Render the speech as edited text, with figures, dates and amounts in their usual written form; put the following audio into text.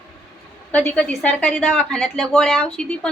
कधी कधी सरकारी दवाखान्यातल्या गोळ्या औषधी पण.